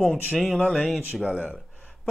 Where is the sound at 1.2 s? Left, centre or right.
Right.